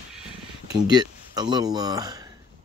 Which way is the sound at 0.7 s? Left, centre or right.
Centre.